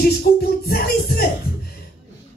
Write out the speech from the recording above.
Ježiš kúpil celý svet.